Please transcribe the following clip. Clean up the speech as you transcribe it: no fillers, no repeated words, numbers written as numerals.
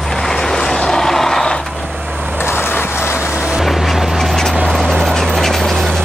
(no speech)